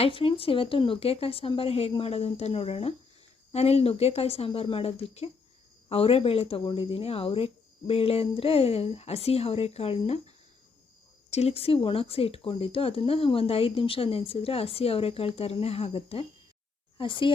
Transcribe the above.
Hi friends, ಇವತ್ತು ನುಗ್ಗೆಕಾಯಿ ಸಾಂಬಾರು ಹೇಗೆ ಮಾಡೋದು ಅಂತ ನೋಡೋಣ. ನಾನಿಲ್ಲಿ ನುಗ್ಗೆಕಾಯಿ ಸಾಂಬಾರು ಮಾಡೋದಕ್ಕೆ ಅವರೇ ಬೇಳೆ ತೊಗೊಂಡಿದ್ದೀನಿ. ಅವರೇ ಬೇಳೆ ಅಂದರೆ ಹಸಿ ಅವರೆಕಾಳನ್ನ ಚಿಲುಕಿಸಿ ಒಣಗಿಸಿ ಇಟ್ಕೊಂಡಿದ್ದು. ಅದನ್ನು ಒಂದು 5 ನಿಮಿಷ ನೆನೆಸಿದ್ರೆ ಹಸಿ ಅವರೆಕಾಳು ಥರನೇ ಆಗುತ್ತೆ. ಹಸಿ.